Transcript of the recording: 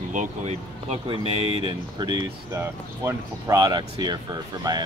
Locally made and produced wonderful products here for Miami.